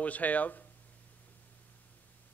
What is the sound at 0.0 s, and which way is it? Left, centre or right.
Speech, left.